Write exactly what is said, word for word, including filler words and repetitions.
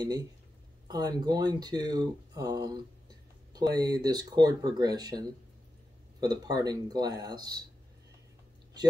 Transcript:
Amy. I'm going to um, play this chord progression for the Parting Glass.